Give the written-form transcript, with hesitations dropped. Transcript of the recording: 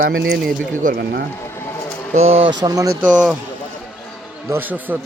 আমি নিয়ে নিয়ে বিক্রি করবেন না। তো সম্মানিত দর্শক শ্রোতা।